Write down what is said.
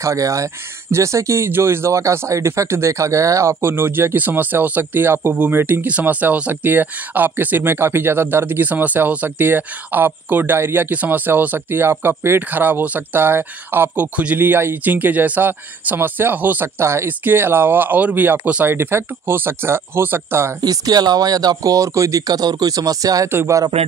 गया है। जैसे कि जो इस दवा का साइड इफ़ेक्ट देखा गया है, आपको नोजिया की समस्या हो सकती है, आपको वोमिटिंग की समस्या हो सकती है, आपके सिर में काफ़ी ज़्यादा दर्द की समस्या हो सकती है, आपको डायरिया की समस्या हो सकती है, आपका पेट खराब हो सकता है, आपको खुजली या ईचिंग के जैसा समस्या हो सकता है। इसके अलावा और भी आपको साइड इफ़ेक्ट हो सकता है। इसके अलावा यदि आपको और कोई दिक्कत और कोई समस्या है तो एक बार अपने